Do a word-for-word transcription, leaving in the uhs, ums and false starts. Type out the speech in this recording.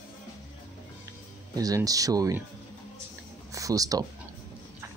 Isn't showing, full stop.